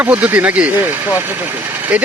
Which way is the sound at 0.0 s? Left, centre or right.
Right.